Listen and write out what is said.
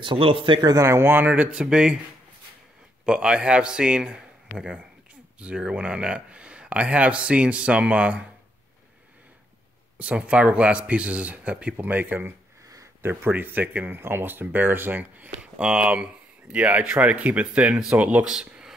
It's a little thicker than I wanted it to be, but I have seen, I got zero in on that. I have seen some fiberglass pieces that people make, and they're pretty thick and almost embarrassing. Yeah, I try to keep it thin so it looks